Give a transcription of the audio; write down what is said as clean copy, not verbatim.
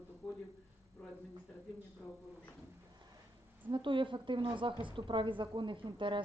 Протоколів про адміністративні правопорушення. З метою ефективного захисту прав і законних інтересів.